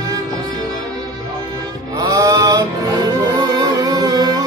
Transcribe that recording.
Aku.